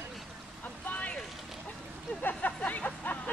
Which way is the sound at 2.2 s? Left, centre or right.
Left.